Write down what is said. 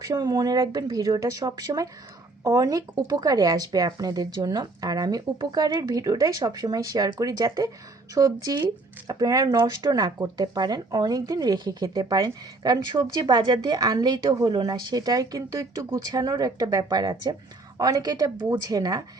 সবসময় মনে রাখবেন, ভিডিওটা সবসময় অনেক উপকারে আসবে আপনাদের জন্য। আর আমি উপকারের ভিডিওটাই সবসময় শেয়ার করি, যাতে সবজি আপনারা নষ্ট না করতে পারেন, অনেক দিন রেখে খেতে পারেন। কারণ সবজি বাজার দিয়ে আনলেই তো হলো না, সেটাই কিন্তু একটু গুছানোর একটা ব্যাপার আছে। অনেকে এটা বোঝে না।